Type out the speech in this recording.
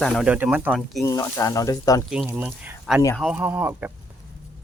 จ้าเนาะ เดี๋ยวจะมาตอนกิ่งเนาะจ้าเนาะ เดี๋ยวสิตอนกิ่งให้มึง อันเนี้ยเฮาแบบ